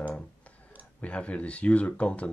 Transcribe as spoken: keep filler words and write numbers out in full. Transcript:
We have here this user content.